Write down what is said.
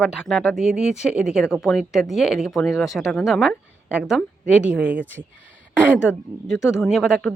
আবার ঢাকনাটা দিয়ে দিয়েছি। এদিকে দেখো পনিরটা দিয়ে এদিকে পনির রসাটা কিন্তু আমার একদম রেডি হয়ে গেছে। তো যেহেতু ধনিয়া পাতা একটু।